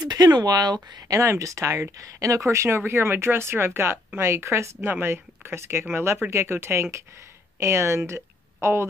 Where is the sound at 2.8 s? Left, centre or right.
Right.